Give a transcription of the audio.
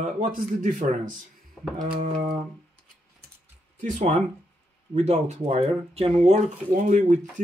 What is the difference? This one without wire can work only with